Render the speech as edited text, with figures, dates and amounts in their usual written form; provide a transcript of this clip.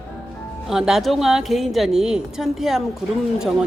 나종화 개인전이 천태암 구름정원.